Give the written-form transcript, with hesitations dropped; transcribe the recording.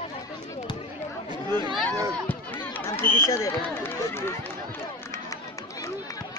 Nam chikitsa de.